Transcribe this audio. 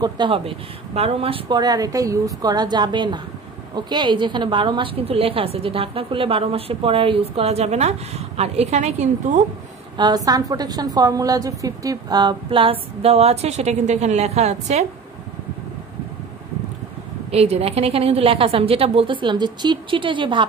করতে হবে, 12 মাস পরে আর এটা ইউজ করা যাবে না। ওকে, এই যেখানে 12 মাস কিন্তু লেখা আছে যে ঢাকনা খুললে 12 মাসের পরে আর ইউজ করা যাবে না। আর এখানে কিন্তু সান প্রোটেকশন ফর্মুলা যে 50+ দেওয়া আছে সেটা কিন্তু এখানে লেখা আছে। এই যে দেখেন এখানে কিন্তু লেখা আছে, আমি যেটা বলতেছিলাম যে চিটচিটে যে ভাব।